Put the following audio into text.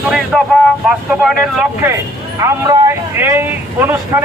30 দফা বাস্তবায়নের লক্ষ্যে আমরা এই অনুষ্ঠানে।